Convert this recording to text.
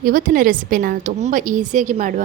ಇವತ್ತಿನ ರೆಸಿಪಿ ನಾನು ತುಂಬ ಈಸಿಯಾಗಿ ಮಾಡುವ.